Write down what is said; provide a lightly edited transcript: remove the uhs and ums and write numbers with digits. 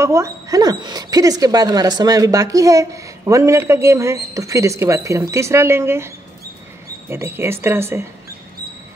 हुआ है ना। फिर इसके बाद हमारा समय अभी बाकी है, 1 मिनट का गेम है, तो फिर इसके बाद फिर हम तीसरा लेंगे। ये देखिए इस तरह से।